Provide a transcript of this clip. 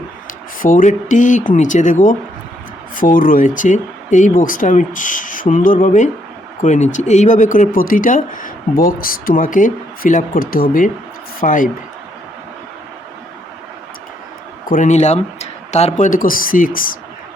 ফোরের ঠিক নিচে দেখো ফোর রয়েছে। এই বক্সটা আমি সুন্দরভাবে করে নিচ্ছি। এইভাবে করে প্রতিটা বক্স তোমাকে ফিল আপ করতে হবে। ফাইভ করে নিলাম। তারপরে দেখো সিক্স।